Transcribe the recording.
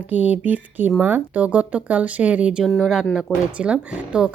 কি বিফ কিমা। তো গতকাল সেহরির জন্য রান্না করেছিলাম। তো।